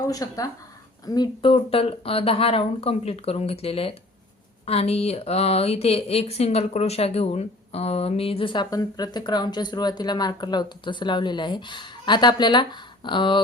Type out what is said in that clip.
पाहू शकता, मी total 10 round complete करून घेतलेले आहेत आणि इथे एक सिंगल क्रोशा घेऊन मी जसं आपण प्रत्येक राऊंडच्या सुरुवातीला मार्कर लावतो तसं लावलेलं आहे. आता आपल्याला